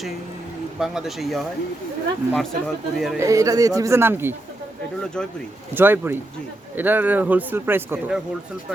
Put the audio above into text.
বাংলাদেশে ইয়ে হয়, পার্সেল হয়, কুরিয়ারে। এটা দিয়ে থ্রি পিসের নাম কি? এটা হলো জয়পুরি। জয়পুরি। জি। এটার হোলসেল প্রাইস কত? এটার হোলসেল।